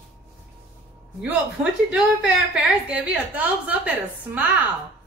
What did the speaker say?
What you doing, Paris? Paris gave me a thumbs up and a smile.